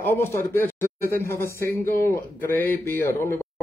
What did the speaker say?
Almost had a beard. I didn't have a single grey beard, only